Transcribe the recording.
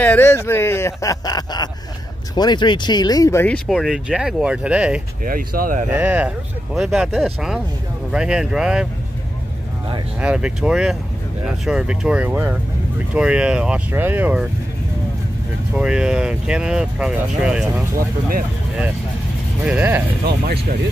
It is Lee. 23T Lee, but he's sporting a Jaguar today. Yeah, you saw that, huh? Yeah. What about this, huh? Right-hand drive. Nice. Out of Victoria. Yeah. Not sure Victoria where. Victoria, Australia, or Victoria, Canada? Probably Australia, huh? Club permit. Yeah. Look at that. Oh, Mike's got his.